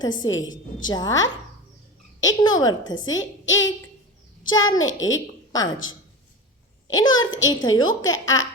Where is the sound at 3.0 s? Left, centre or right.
Left.